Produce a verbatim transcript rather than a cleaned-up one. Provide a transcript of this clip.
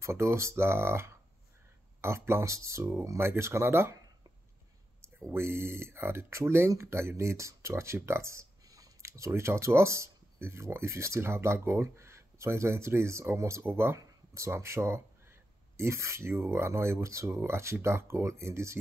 For those that have plans to migrate to Canada, we are the true link that you need to achieve that. So reach out to us if you want, if you still have that goal. twenty twenty-three is almost over, so I'm sure if you are not able to achieve that goal in this year,